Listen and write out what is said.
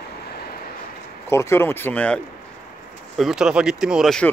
Korkuyorum uçurmaya. Öbür tarafa gitti mi uğraşıyorum.